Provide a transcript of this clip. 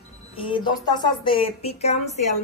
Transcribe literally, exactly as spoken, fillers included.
Y dos tazas de pecans y almendras.